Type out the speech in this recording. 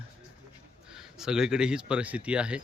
सगळीकडे हीच परिस्थिती आहे.